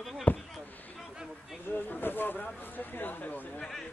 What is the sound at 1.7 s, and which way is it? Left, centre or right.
Speech, left.